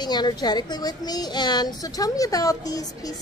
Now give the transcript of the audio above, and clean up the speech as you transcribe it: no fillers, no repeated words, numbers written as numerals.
Energetically with me. And so tell me about these pieces.